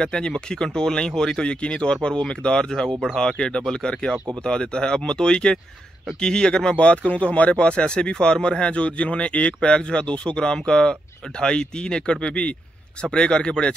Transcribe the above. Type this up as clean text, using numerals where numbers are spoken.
कहते हैं जी मक्खी कंट्रोल नहीं हो रही, तो यकीनी तौर पर वो मिकदार जो है वो बढ़ा के डबल करके आपको बता देता है। अब मतोई की ही अगर मैं बात करूं तो हमारे पास ऐसे भी फार्मर हैं जो जिन्होंने एक पैक जो है 200 ग्राम का 2.5-3 एकड़ पे भी स्प्रे करके बड़े।